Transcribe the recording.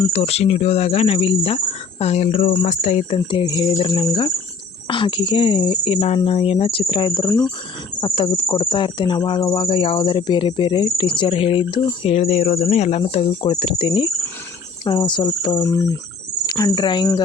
ತೋರ್ಸೀನಿ ವಿಡಿಯೋದಾಗ ನವಿಲ್ದ. ಎಲ್ಲರೂ ಮಸ್ತ್ ಐತೆ ಅಂತೇಳಿ ಹೇಳಿದ್ರು ನಂಗೆ. ಆಕೆಗೆ ನಾನು ಏನೋ ಚಿತ್ರ ಇದ್ರೂ ತೆಗೆದು ಕೊಡ್ತಾ ಇರ್ತೇನೆ ಅವಾಗವಾಗ. ಯಾವ್ದಾರು ಬೇರೆ ಬೇರೆ ಟೀಚರ್ ಹೇಳಿದ್ದು ಹೇಳದೆ ಇರೋದನ್ನು ಎಲ್ಲನೂ ತೆಗೆದು ಕೊಡ್ತಿರ್ತೀನಿ. ಸ್ವಲ್ಪ ಡ್ರಾಯಿಂಗ್.